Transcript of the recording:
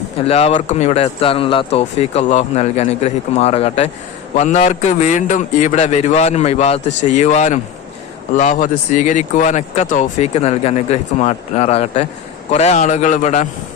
എല്ലാവർക്കും ഇവിടെ എത്താനുള്ള തൗഫീഖ് അള്ളാഹു നൽകി അനുഗ്രഹിക്കുമാറാകട്ടെ. വന്നവർക്ക് വീണ്ടും ഇവിടെ വരുവാനും ഇബാദത്ത് ചെയ്യുവാനും അള്ളാഹു അത് സ്വീകരിക്കുവാനൊക്കെ തൗഫീഖ് നൽകി അനുഗ്രഹിക്കുമാറാകട്ടെ. കുറേ ആളുകൾ ഇവിടെ